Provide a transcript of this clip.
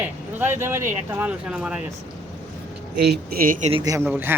রোজা ঈদের মধ্যে একটা মানুষ এনে মারা গেছে। এই এদিক দিয়ে আমরা বলি, হ্যাঁ।